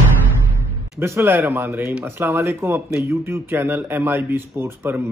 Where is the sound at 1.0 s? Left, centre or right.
Right.